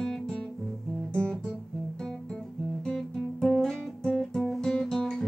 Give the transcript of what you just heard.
(no speech)